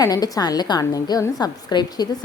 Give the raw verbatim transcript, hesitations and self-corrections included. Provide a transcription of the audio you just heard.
എന്റെ ചാനൽ കാണുന്നെങ്കിൽ ഒന്ന് സബ്സ്ക്രൈബ് ചെയ്ത്.